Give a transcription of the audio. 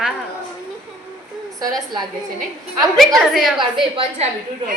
સરસ લાગે છે ને? આપણે કરશું એકવાર બે પંજાબી ટૂટો.